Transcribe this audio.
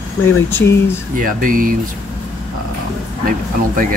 Mainly cheese. Yeah, beans. Maybe I don't think.